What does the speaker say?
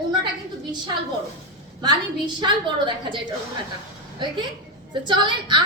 ওড়নাটা কিন্তু বিশাল বড়, মানে বিশাল বড় দেখা যায় এটা ওড়নাটা। ওকে, তো চলেন।